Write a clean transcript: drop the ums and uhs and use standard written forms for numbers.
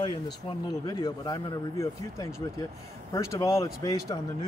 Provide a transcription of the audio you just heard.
In this one little video, but I'm going to review a few things with you. First of all, it's based on the new